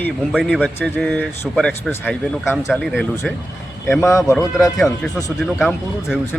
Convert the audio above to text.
મુંબઈની વચ્ચે જે સુપર એક્સપ્રેસ હાઈવેનું કામ ચાલી રહેલું છે, એમાં વડોદરાથી અંકલેશ્વર સુધીનું કામ પૂરું થયું છે.